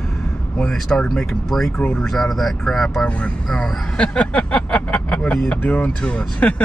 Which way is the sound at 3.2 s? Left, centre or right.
Centre.